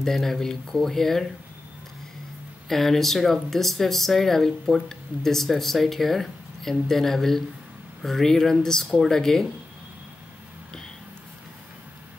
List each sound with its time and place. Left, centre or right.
0.0 s speech: centre
2.7 s speech: centre